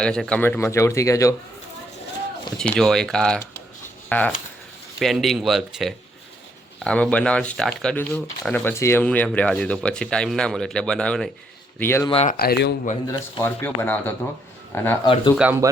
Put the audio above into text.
લાગે છે કમેન્ટમાં જરૂરથી કહેજો. પછી જો એક આ પેન્ડિંગ વર્ક છે. આમાં બનાવવાનું સ્ટાર્ટ કર્યું હતું અને પછી એમનું એમ રહેવા દીધું. પછી ટાઈમ ના મળ્યો એટલે બનાવ્યું નહીં. રિયલમાં આ રહ્યો, મહિન્દ્રા સ્કોર્પિયો બનાવતો હતો અને અડધું કામ.